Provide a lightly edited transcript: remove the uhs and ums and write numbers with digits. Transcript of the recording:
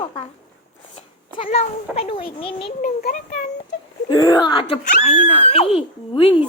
ค่ะ ฉันลองไปดูอีกนิดนิดนึงก็แล้วกัน เออจะไปไหน วิ่ง